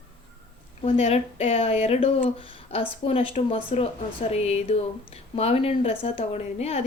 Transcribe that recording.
ಎರಡು ಸ್ಪೂನಷ್ಟು ಮೊಸರು, ಸಾರಿ, ಇದು ಮಾವಿನ ಹಣ್ಣು ರಸ ತೊಗೊಂಡಿದ್ದೀನಿ. ಅದು.